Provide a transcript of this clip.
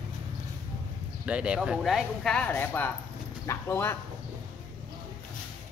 Đế đẹp. Có bộ đế cũng khá là đẹp à, đặt luôn á.